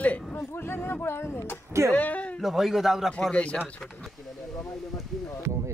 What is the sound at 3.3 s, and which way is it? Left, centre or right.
Speech, left.